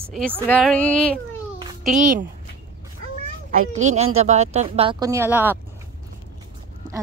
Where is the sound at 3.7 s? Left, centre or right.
Right; by 5.5 s centre.